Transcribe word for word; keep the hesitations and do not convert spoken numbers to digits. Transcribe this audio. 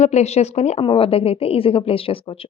Place చేసుకొని అమ్మవారి దగ్గర అయితే ఈజీగా ప్లేస్ చేసుకోవచ్చు.